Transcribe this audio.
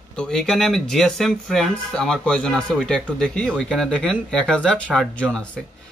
তো এইখানে আমি জিএসএম ফ্রেন্ডস আমার কয়জন আছে ওইটা একটু দেখি। ওইখানে দেখেন 1060 জন আছে।